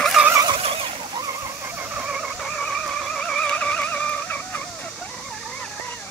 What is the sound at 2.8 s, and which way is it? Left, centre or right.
Music, centre.